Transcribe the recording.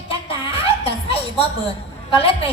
จังได้ก็ใส่บ่เบิด ก็เลยไป